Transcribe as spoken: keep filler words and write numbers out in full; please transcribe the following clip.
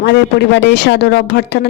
আমাদের পরিবারের সাদর অভ্যর্থনা।